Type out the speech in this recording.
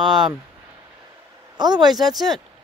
Otherwise, that's it.